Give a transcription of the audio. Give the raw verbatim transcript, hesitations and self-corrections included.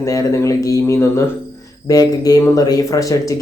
നേരെ നിങ്ങൾ ഗെയിമിൽ നിന്നൊന്ന് ബാക്ക്, ഗെയിം ഒന്ന് റീഫ്രഷ് അടിച്ച്.